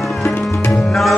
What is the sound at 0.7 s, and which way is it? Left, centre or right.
Tabla, centre.